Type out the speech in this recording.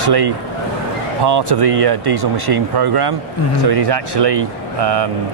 Actually part of the diesel machine program, so it is actually